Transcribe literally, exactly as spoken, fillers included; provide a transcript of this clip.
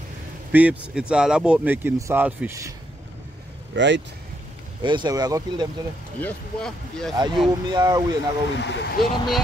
Peeps, it's all about making saltfish, right? You say we are gonna kill them today? Yes, boy. Yes. Are you, me, or we not gonna win today? You know me.